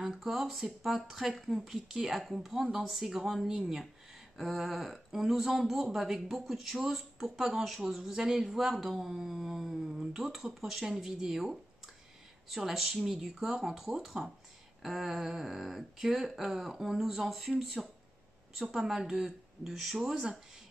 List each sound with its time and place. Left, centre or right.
0.0 s speech: centre